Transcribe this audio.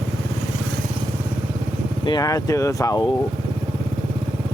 นี่ฮะเจอเสา